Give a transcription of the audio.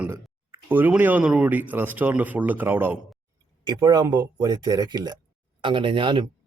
1 മണിയാവുന്നതോടുകൂടി restaurant full ക്രൗഡാവും. ഇപ്പോഴാകുമ്പോൾ വലിയ തിരക്കില്ല. അങ്ങനെ ഞാനും.